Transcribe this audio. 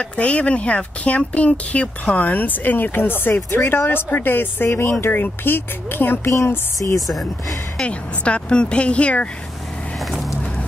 They even have camping coupons, and you can save $3 per day saving during peak camping season. Okay, stop and pay here.